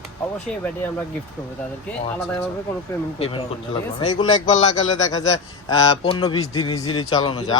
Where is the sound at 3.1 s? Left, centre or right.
Centre.